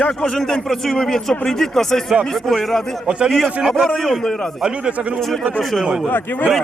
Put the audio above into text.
Я кожен день працюю, ви якщо прийдіть на сесію міської ради Оце люди всі не або працюють. районної ради. А люди це не Чуєте, про що я говорю? Так, і ви.